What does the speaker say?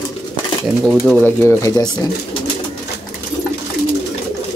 দেন কবুতরগুলো কীভাবে খাইতেছে।